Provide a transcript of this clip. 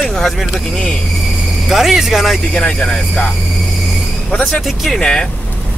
イフ始めるときにガレージがないといけないじゃないですか。私はてっきりね、